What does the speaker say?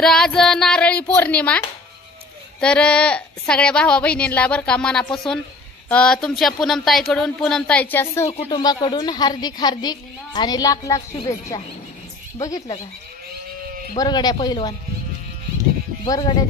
तर आज नारळी पौर्णिमा, तर सगळ्या भावा बहिणींना बरं का मनापासून तुमच्या पूनमताईकडून, पूनमताईच्या सहकुटुंबाकडून हार्दिक हार्दिक आणि लाख लाख शुभेच्छा. बघितलं का बरगड्या पैलवान, बरगड्या.